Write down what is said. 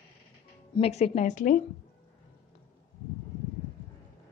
Mix it nicely.